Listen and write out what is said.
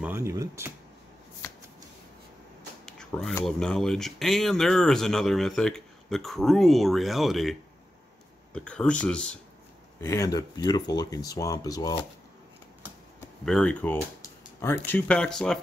Monument. Trial of Knowledge. And there is another mythic, the Cruel Reality. The Curses. And a beautiful looking swamp as well. Very cool. All right, 2 packs left.